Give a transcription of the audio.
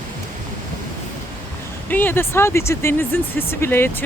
Ünye'de sadece denizin sesi bile yetiyor.